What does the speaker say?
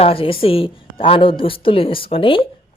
చేసి తాను దుస్తులు వేసుకొని.